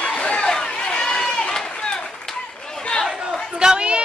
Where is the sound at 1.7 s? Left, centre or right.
Left.